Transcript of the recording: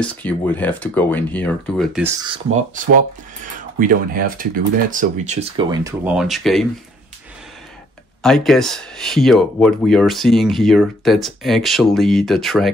You would have to go in here, do a disk swap. We don't have to do that, so we just go into launch game. I guess here, what we are seeing here, that's actually the track.